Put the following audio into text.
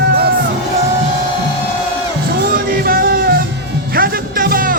맞습니다. 좋은 이 마음 가득 담아.